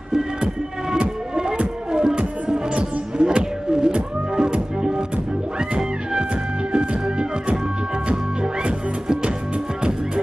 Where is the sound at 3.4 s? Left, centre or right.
Right.